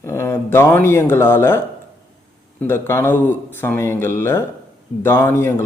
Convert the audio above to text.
தானியங்களால் இந்த கனவு சமயங்களில் தானியங்கள்.